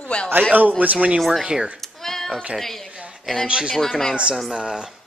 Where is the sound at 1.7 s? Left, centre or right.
Centre.